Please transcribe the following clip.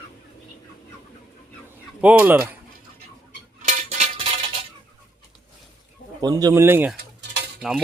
போகல கொஞ்சம் இல்லைங்க. நம்ம.